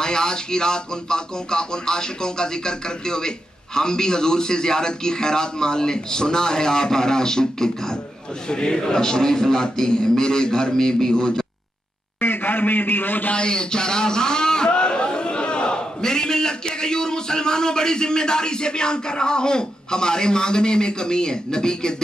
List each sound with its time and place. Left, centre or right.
0.0 s speech: centre
12.2 s a man's voice: left
13.3 s a man's voice: left